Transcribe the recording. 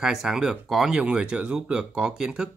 Khai sáng được, có nhiều người trợ giúp được, có kiến thức.